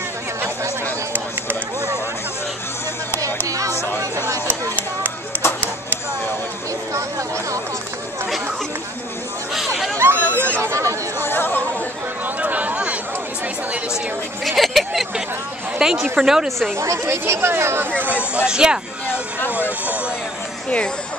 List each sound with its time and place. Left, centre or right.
3.4 s chatter: right
4.7 s chop: right
6.9 s a sound: right
9.9 s chatter: right
10.2 s chatter: left
10.6 s chatter: right
11.2 s chatter: left
12.4 s a sound: right
14.4 s a sound: centre
15.8 s a woman's voice: centre
16.7 s speech: right
18.3 s a woman's voice: centre